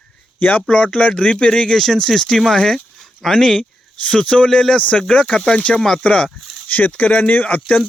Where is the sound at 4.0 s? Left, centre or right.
Left.